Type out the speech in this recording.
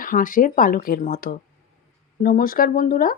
হাঁসের পালকের মতো। নমস্কার বন্ধুরা।